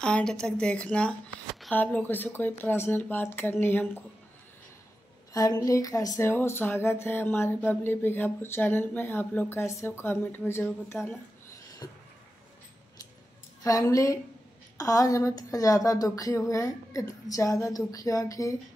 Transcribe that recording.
And तक देखना। आप लोगों से कोई पर्सनल बात करनी है हमको। फैमिली कैसे हो, स्वागत है हमारे बबली बीघापुर चैनल में। आप लोग कैसे हो कमेंट में ज़रूर बताना। फैमिली आज हम इतना ज़्यादा दुखी हुए हैं, इतना ज़्यादा दुखी हुआ कि।